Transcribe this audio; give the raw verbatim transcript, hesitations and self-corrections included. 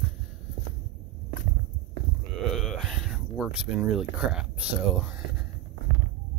Uh, work's been really crap, so.